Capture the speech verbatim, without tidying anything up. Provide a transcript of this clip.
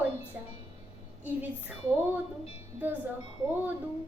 Сонця і від сходу до заходу.